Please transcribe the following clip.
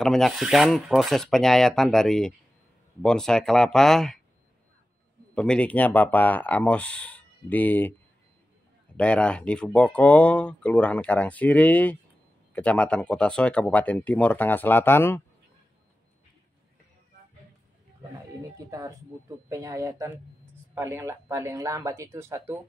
Akan menyaksikan proses penyayatan dari bonsai kelapa pemiliknya Bapak Amos di daerah Nifuboko, Kelurahan Karangsiri, Kecamatan Kota Soe, Kabupaten Timor Tengah Selatan. Karena ini kita harus butuh penyayatan paling lambat itu satu.